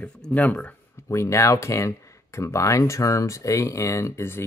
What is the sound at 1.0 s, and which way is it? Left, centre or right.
Speech, left.